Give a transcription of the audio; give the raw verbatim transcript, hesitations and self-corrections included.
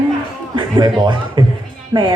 ไม่บ่อย แหม